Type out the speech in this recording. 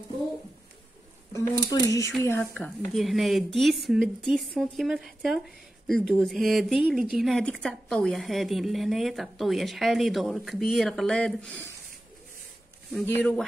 Manteau يجي شوية هكا، ندير هنايا 10 من 10 سنتيمتر حتى ل 12. هذه اللي تجي هنا هذيك تاع الطوية، هذه اللي هنايا تاع الطوية شحال يدور كبير غليظ. نديرو.